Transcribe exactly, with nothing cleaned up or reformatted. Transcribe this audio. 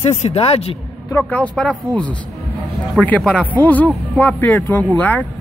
Necessidade trocar os parafusos, porque parafuso com aperto angular.